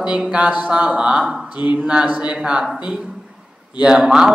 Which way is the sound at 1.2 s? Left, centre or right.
Centre.